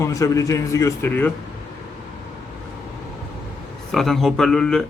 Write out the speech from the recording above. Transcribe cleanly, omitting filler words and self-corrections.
Konuşabileceğinizi gösteriyor. Zaten hoparlörle.